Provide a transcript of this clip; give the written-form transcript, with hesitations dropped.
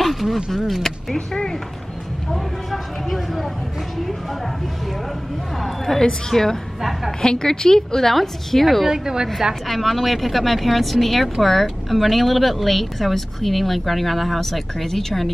Are you sure? Oh my gosh, maybe like a little handkerchief. Oh, that'd be cute. Yeah. That is cute. Handkerchief? Oh, that one's cute. I feel like the one Zach. I'm on the way to pick up my parents from the airport. I'm running a little bit late because I was cleaning, like running around the house like crazy, trying to